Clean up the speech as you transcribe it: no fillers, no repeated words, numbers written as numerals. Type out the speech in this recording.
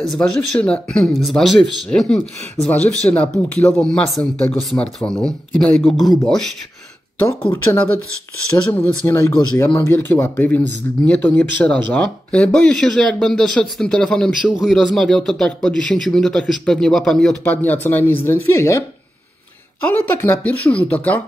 Zważywszy na półkilową masę tego smartfonu i na jego grubość, to kurczę, nawet szczerze mówiąc nie najgorzej. Ja mam wielkie łapy, więc mnie to nie przeraża. Boję się, że jak będę szedł z tym telefonem przy uchu i rozmawiał, to tak po 10 minutach już pewnie łapa mi odpadnie, a co najmniej zdrętwieje. Ale tak na pierwszy rzut oka